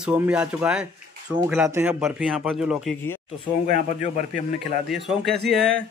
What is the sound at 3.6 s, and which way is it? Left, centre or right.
Speech, right.